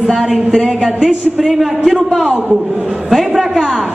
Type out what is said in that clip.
A entrega deste prêmio aqui no palco. Vem pra cá!